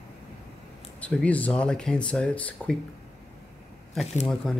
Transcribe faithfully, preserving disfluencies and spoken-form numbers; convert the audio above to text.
So we've used Xylocaine, so it's quick acting local.